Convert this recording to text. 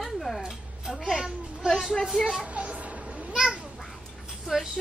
Remember. Okay, push with your push.